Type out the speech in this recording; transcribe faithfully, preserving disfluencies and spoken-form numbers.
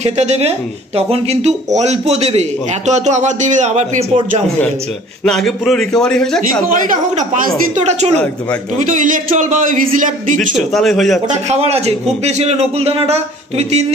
খেতে দেবে তখন কিন্তু অল্প দেবে, এত এত আবার দেবে, আবার পেট জাম হয়ে যাবে। আচ্ছা, না আগে পুরো রিকভারি হয়ে যাক, রিকভারিটা হোক না, পাঁচ দিন তো ওটা চলুক। একদম একদম। তুমি তো ইলেকট্রল বা ওই ভিজিল্যাক দিচ্ছ, তাহলে হয়ে যাচ্ছে, ওটা খাবার আছে। খুব বেশি হলে নকুলদানাটা তুমি তিন।